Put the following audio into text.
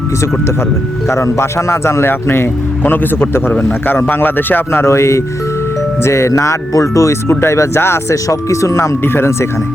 কিছু করতে পারবেন। কারণ ভাষা না জানলে আপনি কোনো কিছু করতে পারবেন না। কারণ বাংলাদেশে আপনার ওই যে নাট বল্টু স্ক্রুড্রাইভার যা আছে সব কিছুর নাম ডিফারেন্স এখানে।